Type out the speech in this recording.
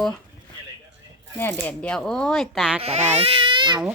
เนื้อแดดเดียว โอ้ย ตาก็ได้ เอา